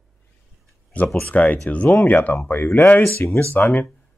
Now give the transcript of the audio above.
Запускаете Zoom, я там появляюсь, и мы с вами.